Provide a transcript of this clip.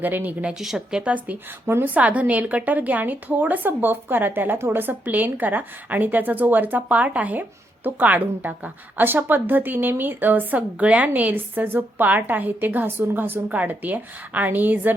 वगैरे निघण्याची शक्यता असते. म्हणून साधं नेल कटर घ्या आणि थोडंसं बफ करा त्याला, थोडंसं प्लेन करा आणि त्याचा जो वरचा पार्ट आहे तो काढून टाका. अशा पद्धतीने मी सगळ्या नेल्सचा जो पार्ट आहे ते घासून घासून काढते. आणि जर